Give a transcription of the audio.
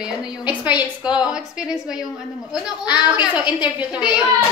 Ano yung Experience ko. Oh, experience mo yung ano mo. Una, Ah, okay. So, interview to Hindi ngayon.